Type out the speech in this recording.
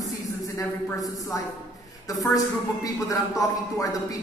Seasons in every person's life. The first group of people that I'm talking to are the people.